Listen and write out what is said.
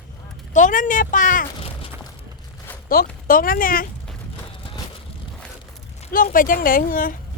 ตกน้ำเนี่ยปลา ตกน้ำเนี่ย ลงไปจังไดเฮือ